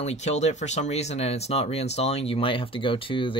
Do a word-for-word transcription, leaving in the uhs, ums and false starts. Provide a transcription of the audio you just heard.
Killed it for some reason and it's not reinstalling, you might have to go to the